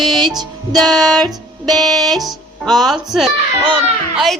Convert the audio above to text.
3, 4, 5, 6, 10. Ay.